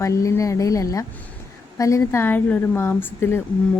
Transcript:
പല്ലിന് ഇടയിലല്ല, പല്ലിന് താഴെയുള്ളൊരു മാംസത്തിൽ.